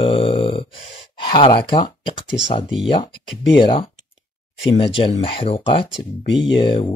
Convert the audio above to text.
حركة اقتصادية كبيرة في مجال المحروقات.